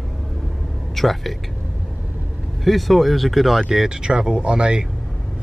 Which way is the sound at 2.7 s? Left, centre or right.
Centre.